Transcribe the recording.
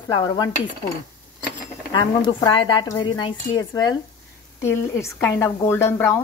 Flour, 1 teaspoon. I'm going to fry that very nicely as well till it's kind of golden brown.